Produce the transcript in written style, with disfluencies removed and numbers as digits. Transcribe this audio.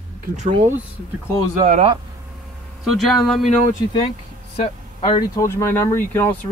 Controls to close that up. So Jan, let me know what you think. I already told you my number. You can also